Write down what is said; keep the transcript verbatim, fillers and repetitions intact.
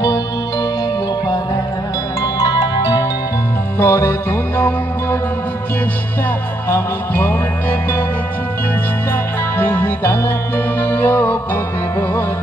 বললেই পাড়া করে দু নম্বরের চেষ্টা, আমি ধরতে পেরেছি চেষ্টা, মিহিদানাতেও দেব।